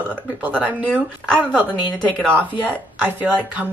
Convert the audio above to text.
Other people that I'm new. I haven't felt the need to take it off yet. I feel like come